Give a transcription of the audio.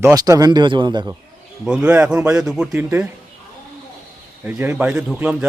10টা ভেন্ডি হয়েছে বন্ধু, দেখো। বন্ধুরা এখন বাজে দুপুর 3টে। এই যে আমি বাড়িতে ঢুকলাম।